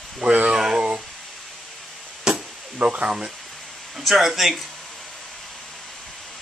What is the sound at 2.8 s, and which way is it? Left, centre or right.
Speech, right.